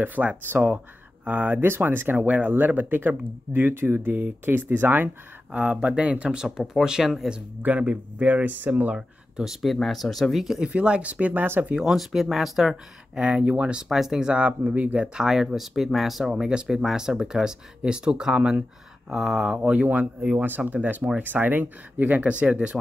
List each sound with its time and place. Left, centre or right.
0.0 s speech: right
2.1 s speech: right
5.5 s speech: right
7.6 s speech: right
9.4 s speech: centre
10.3 s speech: centre
10.6 s speech: right
11.7 s speech: centre; by 13.7 s right
13.8 s speech: centre
14.7 s speech: right
15.0 s speech: centre
19.6 s speech: right